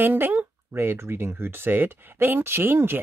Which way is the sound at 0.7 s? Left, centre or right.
Right.